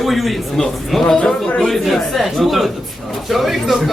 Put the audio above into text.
Воюється. Ну, то все, чого ви тут стали? Чоловік.